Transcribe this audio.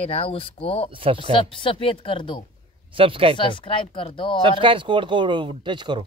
ना उसको Subscribe. सब सफेद कर दो. सबस्क्राईब. सब्सक्राइब कर दो और सबस्क्राईब कोड को टच करो.